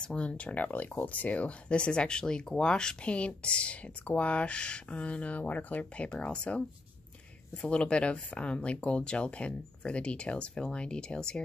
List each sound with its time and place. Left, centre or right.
0.0 s speech: centre